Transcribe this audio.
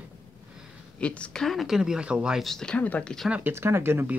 It's kind of gonna be like a lifestyle. It's kind of gonna be.